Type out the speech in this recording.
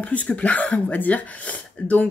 Plus que plein, on va dire. Donc